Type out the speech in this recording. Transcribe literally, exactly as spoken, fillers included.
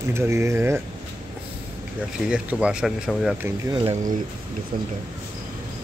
इधर ये है क्या चीज़ है, तो भाषा नहीं समझ आती इनकी ना, लैंग्वेज डिफरेंट है।